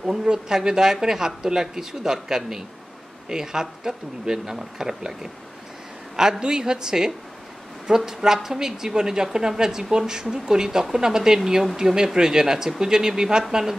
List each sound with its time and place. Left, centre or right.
0.0 s a woman's voice: centre
6.4 s a woman's voice: centre